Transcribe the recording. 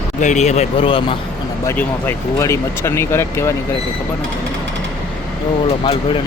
ગાડી છે ભાઈ ભરવામાં અને બાજુમાં ભાઈ ધુવાડી મચ્છર નહીં કરે, કેવા નહીં કરે કે ખબર નથી. તો ઓલો માલ ભર્યો.